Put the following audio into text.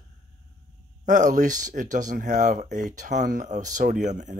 Well, at least it doesn't have a ton of sodium in